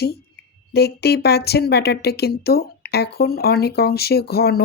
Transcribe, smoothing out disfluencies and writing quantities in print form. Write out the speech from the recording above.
দেখতেই পাচ্ছেন ব্যাটারটা কিন্তু এখন অনেক অংশে ঘন।